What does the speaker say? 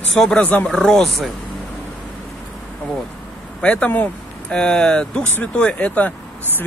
С образом розы. Вот. Поэтому Дух Святой — это